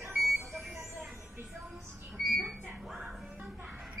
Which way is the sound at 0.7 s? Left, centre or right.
Right.